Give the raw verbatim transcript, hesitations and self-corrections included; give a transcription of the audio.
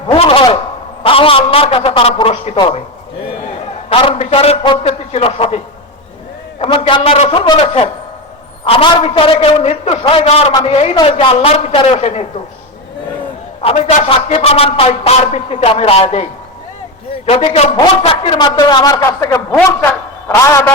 ভুল হয়, তাও আল্লাহর কাছে তারা পুরস্কৃত হবে, কারণ বিচারের পদ্ধতি ছিল সঠিক। এমনকি আল্লাহ রসুল বলেছেন, আমার বিচারে কেউ নির্দোষ হয়ে যাওয়ার মানে এই নয় যে আল্লাহর বিচারেও সে নির্দোষ। আমি যা সাক্ষী প্রমাণ পাই তার ভিত্তিতে আমি রায় দেই। যদি কেউ ভুল সাক্ষীর মাধ্যমে আমার কাছ থেকে ভুল রায় আদায়।